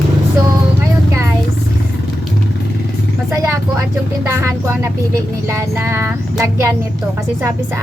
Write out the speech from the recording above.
So, ngayon guys, masaya ako at yung tindahan ko ang napili nila na lagyan nito. Kasi sabi sa